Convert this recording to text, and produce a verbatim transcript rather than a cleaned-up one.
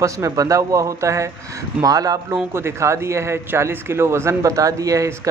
आपस में बंधा हुआ होता है। माल आप लोगों को दिखा दिया है, चालीस किलो वज़न बता दिया है इसका।